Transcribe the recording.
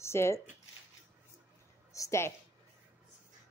Sit. Stay.